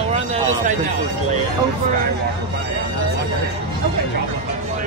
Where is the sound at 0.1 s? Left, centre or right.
Centre.